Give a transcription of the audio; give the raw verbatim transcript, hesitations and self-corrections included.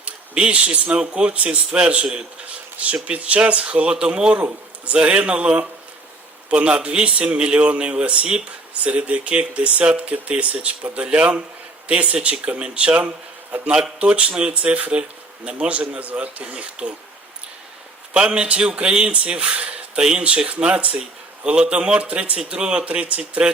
Більшість науковців стверджують, що під час Голодомору загинуло понад вісім мільйонів осіб, серед яких десятки тисяч подолян, тисячі кам'янчан, однак точної цифри не може назвати ніхто. В пам'яті українців та інших націй Голодомор тридцять другого — тридцять третього.